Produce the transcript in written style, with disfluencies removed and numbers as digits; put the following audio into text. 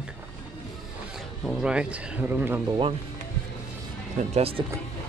All right, room number 1. Fantastic.